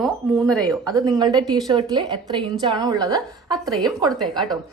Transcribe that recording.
3.5 അത് നിങ്ങളുടെ ടീഷർട്ടിൽ എത്ര ഇഞ്ചാണോ ഉള്ളത് അത്രയും കൊടുത്തേക്കാം കേട്ടോ.